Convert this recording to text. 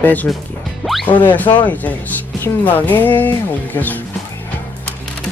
빼줄게요. 꺼내서 이제 식힘망에 옮겨줄 거예요.